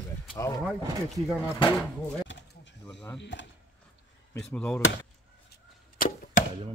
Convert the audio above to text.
Alo. Majke ti ga nabijem gore. Dobar dan. Mi smo dobro.